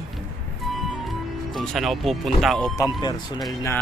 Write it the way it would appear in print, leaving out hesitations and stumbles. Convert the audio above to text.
Kung saan ako pupunta o pang-personal na.